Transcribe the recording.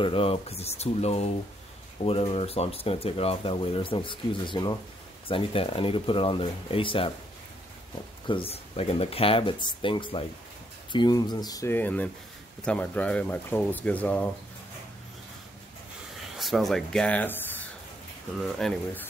It up because it's too low or whatever, so I'm just gonna take it off. That way there's no excuses, you know, because I need to put it on there ASAP, because like in the cab it stinks like fumes and shit, and then the time I drive it, my clothes gets off, smells like gas. And anyways.